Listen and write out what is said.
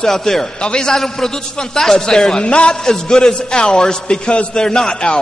Out there. Talvez hajam produtos fantásticos aí But they're fora. Not as good as ours because they're not ours.